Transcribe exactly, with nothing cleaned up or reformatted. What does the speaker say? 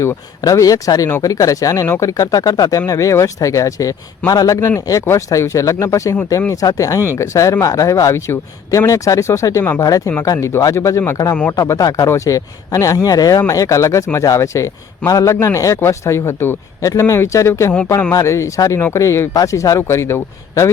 રવિ એક સારી નોકરી કરે છે અને નોકરી કરતાં કરતાં તેમને બે વર્ષ થઈ ગયા છે. મારા લગ્નને એક વર્ષ થયું છે. લગ્ન પછી હું તેમની સાથે અહીં શહેરમાં રહેવા આવી છું. તેમણે એક સારી સોસાયટીમાં ભાડેથી મકાન લીધું. આજુબાજુમાં ઘણા મોટા બધા ઘરો છે અને અહીંયા રહેવામાં એક અલગ જ મજા આવે છે. મારા લગ્નને એક વર્ષ થયું હતું એટલે મેં વિચાર્યું કે હું પણ મારી સારી નોકરી પાછી સારું કરી દઉં. રવિ.